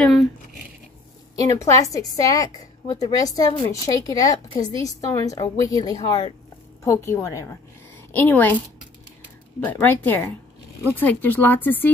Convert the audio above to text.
Them in a plastic sack with the rest of them and shake it up because these thorns are wickedly hard, pokey, whatever. Anyway, but right there, looks like there's lots of seeds.